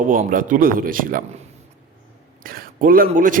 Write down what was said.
আমরা তুলে ধরেছিলাম। কল্যাণ বলেছে।